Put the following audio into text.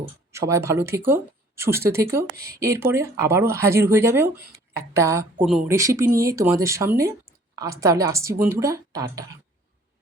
সবাই ভালো থেকো, সুস্থ থেকো। এরপরে আবারও হাজির হয়ে যাবেও একটা কোনো রেসিপি নিয়ে তোমাদের সামনে। আজ তাহলে আসছি বন্ধুরা, টাটা।